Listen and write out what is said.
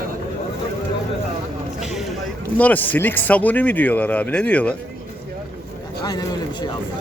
Bunlara silik sabuni mi diyorlar abi? Ne diyorlar? Aynen öyle bir şey abi.